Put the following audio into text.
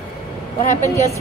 What happened yesterday?